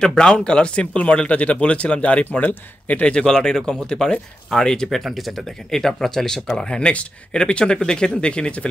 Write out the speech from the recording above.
এটা brown colour, simple মডেলটা যেটা বলেছিলাম যে আরিফ মডেল, এটা এই যে গলাটা এরকম হতে পারে। আর এই যে প্যাটার্ন ডিজাইনটা দেখেন, এটা আপনার চাইলে সব কালার। হ্যাঁ, নেক্সট এটা পিছনটা একটু দেখিয়ে দেন, দেখিয়ে নিচে ফেলে।